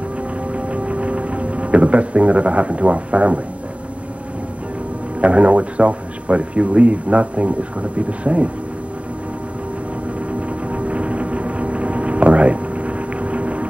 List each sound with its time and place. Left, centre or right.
0.5 s music: right
5.2 s speech: right
10.7 s music: right